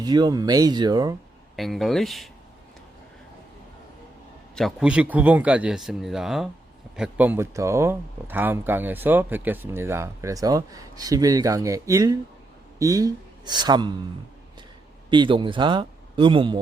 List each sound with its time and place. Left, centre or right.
0.0 s speech: centre
1.5 s speech: centre
4.5 s speech: centre
15.1 s speech: centre